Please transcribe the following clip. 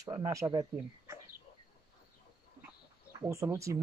N-aș avea timp. O soluție.